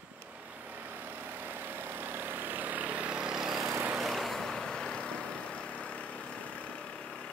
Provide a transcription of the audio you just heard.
(no speech)